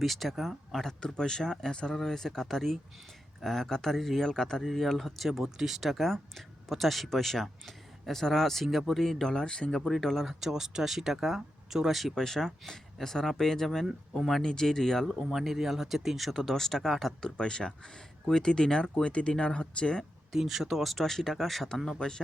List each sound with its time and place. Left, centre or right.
0.0 s speech: centre
0.9 s speech: left; by 5.3 s centre
5.3 s speech: centre
5.9 s speech: centre
10.2 s speech: centre
12.1 s speech: centre
14.4 s speech: centre
15.3 s speech: centre
17.2 s speech: left
20.3 s speech: centre
21.8 s speech: centre